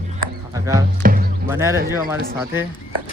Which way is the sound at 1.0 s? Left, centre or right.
Right.